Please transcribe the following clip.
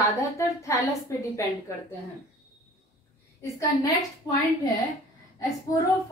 ज्यादातर थैलस पे डिपेंड करते हैं। इसका नेक्स्ट पॉइंट है।